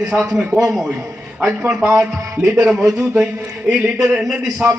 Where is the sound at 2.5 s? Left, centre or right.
Centre.